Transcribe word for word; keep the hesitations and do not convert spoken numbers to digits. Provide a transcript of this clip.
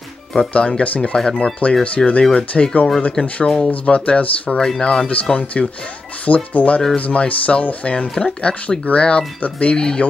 But I'm guessing if I had more players here, they would take over the controls. But as for right now, I'm just going to flip the letters myself. And can I actually grab the baby Yoshi?